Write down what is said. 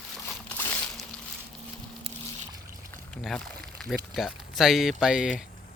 นะครับ เบ็ดกะใส่ไป